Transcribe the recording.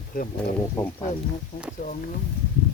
เพิ่ม ในความฝัน เพิ่ม662ลง